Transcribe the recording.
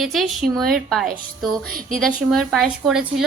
দিয়েছে সিমইয়ের পায়েস। তো দিদা সিমইয়ের পায়েস করেছিল।